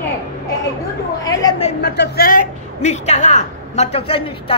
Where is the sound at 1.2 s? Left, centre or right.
Centre.